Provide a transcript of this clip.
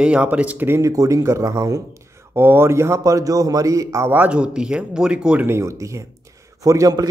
यहाँ पर screen recording कर रहा हूँ और यहाँ पर जो हमारी आवाज़ होती है वो रिकॉर्ड नहीं होती है। फॉर एग्जांपल के